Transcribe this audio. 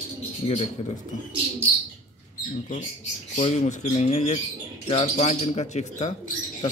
ये देखिए दोस्तों, इनको कोई भी मुश्किल नहीं है। ये 4-5 दिन का चिक्स था तब।